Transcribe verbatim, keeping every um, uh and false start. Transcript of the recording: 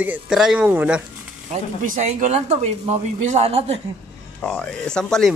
Sige, try mo muna. Kahit bisahin ko lang to, eh, mabibisa na to. Oh, eh, sampalin.